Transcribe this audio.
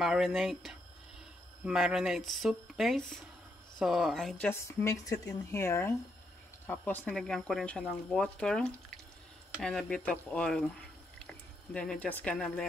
Marinade soup base. So I just mix it in here. Tapos nilagyan ko rin siya ng water and a bit of oil. Then you're just gonna let